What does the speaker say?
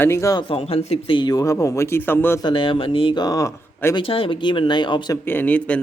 อันนี้ก็ 2014 อยู่ครับผมเมื่อกี้ Summer Slam อันนี้ก็เอ้ยไม่ใช่เมื่อกี้มัน Night of Champion อันนี้เป็น